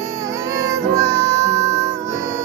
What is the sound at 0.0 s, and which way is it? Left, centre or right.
Music, centre.